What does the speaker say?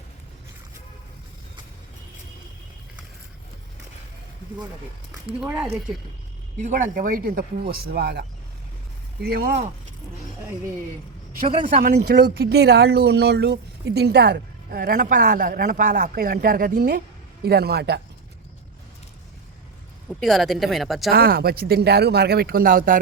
ఇది కూడా అదే, ఇది కూడా అదే చెట్టు. ఇది కూడా అంతే, వైట్ ఇంత పువ్వు వస్తుంది బాగా. ఇదేమో ఇది షుగర్కి సంబంధించిన కిడ్నీ రాళ్ళు ఉన్నోళ్ళు ఇది తింటారు. రణపాల అక్క ఇది అంటారు కదా దీన్ని, ఇదనమాట. ఉట్టిగా అలా తింటమేనా పచ్చ? పచ్చి తింటారు, మరగబెట్టుకుని తాగుతారు.